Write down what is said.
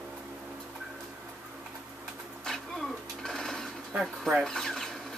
Ah, crap.